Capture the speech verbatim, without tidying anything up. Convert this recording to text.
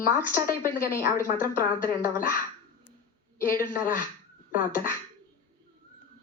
మాకు స్టార్ట్ అయిపోయింది కానీ ఆవిడకి మాత్రం ప్రార్థన ఎండవలా. ఏడున్నర ప్రార్థన.